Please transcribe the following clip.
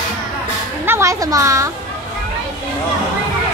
那玩什么？